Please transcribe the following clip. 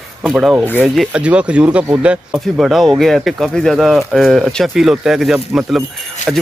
बड़ा हो गया। ये अजवा खजूर का पौधा है, काफ़ी बड़ा हो गया है। काफ़ी ज़्यादा अच्छा फील होता है कि जब मतलब।